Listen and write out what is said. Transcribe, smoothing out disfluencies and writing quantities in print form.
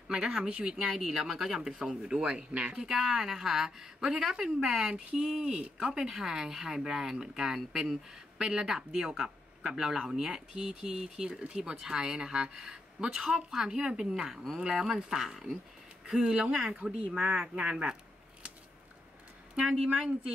มันก็ทำให้ชีวิตง่ายดีแล้วมันก็ยังเป็นทรงอยู่ด้วยนะ Bottega นะคะ Bottega เป็นแบรนด์ที่ก็เป็น high brand เหมือนกัน เป็นระดับเดียวกับเราเหล่านี้ที่บทใช้นะคะ บทชอบความที่มันเป็นหนังแล้วมันสานคือแล้วงานเขาดีมากงานแบบ งานดีมากจริง